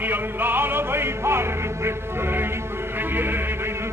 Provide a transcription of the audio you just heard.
All'ala dei parpe, ei previene il.